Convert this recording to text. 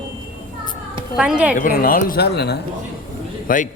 పని చేయట్లేదు. ఎప్పుడు 4 సార్లేనా? రైట్.